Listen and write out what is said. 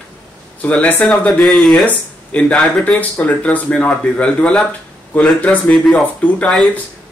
So the lesson of the day is, in diabetics, collaterals may not be well developed. Collaterals may be of two types.